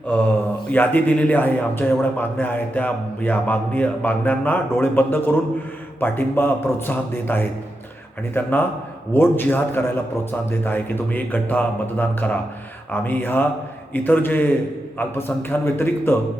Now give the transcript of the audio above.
यादी दिलेली आहे, आमच्या एवढ्या मागण्या आहेत, त्या या मागण्यांना डोळे बंद करून पाठिंबा प्रोत्साहन देत आहेत आणि त्यांना वोट जिहाद करायला प्रोत्साहन देत आहे की तुम्ही एक गठ्ठा मतदान करा. आम्ही ह्या इतर जे अल्पसंख्याव्यतिरिक्त.